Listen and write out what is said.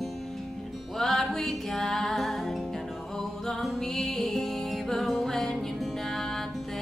And what we got got a hold on me, but when you're not